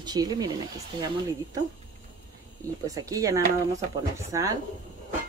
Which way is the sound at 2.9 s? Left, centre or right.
Centre.